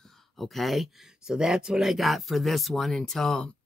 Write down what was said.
Okay, so that's what I got for this one until